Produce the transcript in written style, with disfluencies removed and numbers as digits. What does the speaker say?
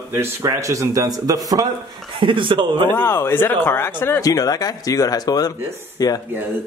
There's scratches and dents. The front is already. Oh, wow, is that a car accident? Do you know that guy? Do you go to high school with him? This? Yeah. Yeah.